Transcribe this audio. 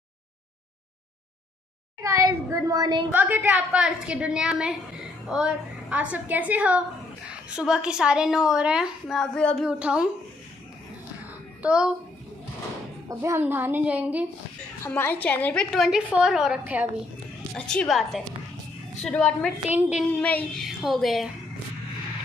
Guys good morning, स्वागत है आपका अर्थ की दुनिया में। और आप सब कैसे हो? सुबह के 9:30 हो रहे हैं, मैं अभी अभी उठा हूँ। तो अभी हम नहाने जाएंगे। हमारे चैनल पे 24 हो रखे हैं अभी, अच्छी बात है। शुरुआत में 3 दिन में ही हो गए हैं।